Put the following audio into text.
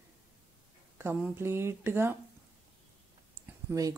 కంప్లీట్గా.